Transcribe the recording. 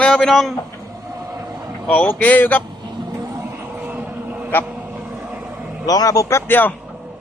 แล้วพี่น้อง ก็โอเคอยู่ครับ กับ ลองระบบแป๊บเดียว